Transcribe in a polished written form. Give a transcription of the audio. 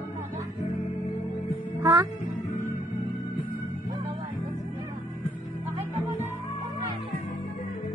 Ha?